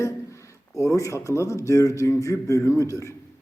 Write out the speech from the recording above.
Oruç hakkında da dördüncü bölümüdür.